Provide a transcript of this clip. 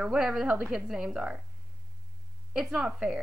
Or whatever the hell the kids' names are. It's not fair.